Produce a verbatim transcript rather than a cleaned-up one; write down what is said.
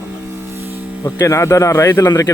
Okay, నా ద్వారా రైతులందరికీ.